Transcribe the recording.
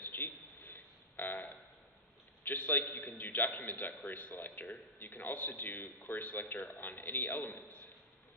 Just like you can do document.querySelector, you can also do querySelector on any elements.